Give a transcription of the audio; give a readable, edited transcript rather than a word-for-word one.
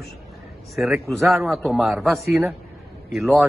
Se recusaram a tomar vacina e lojas.